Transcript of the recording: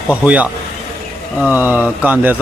Pahuia. Kande.